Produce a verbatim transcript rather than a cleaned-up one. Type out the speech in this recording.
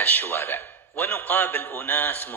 الشوارع ونقابل أناس.